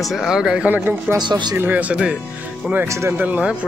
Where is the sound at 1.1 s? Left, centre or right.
Right.